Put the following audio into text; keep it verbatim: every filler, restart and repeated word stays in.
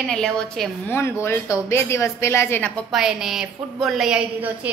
એને લેવો છે મૂન બોલ. તો બે દિવસ પહેલા જ એના પપ્પા એને ફૂટબોલ લઈ આવી દીધો છે.